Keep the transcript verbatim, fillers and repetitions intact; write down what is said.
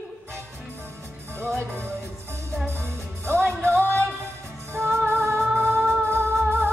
Lloyd, Lloyd, Lloyd, Lloyd, Lloyd, star.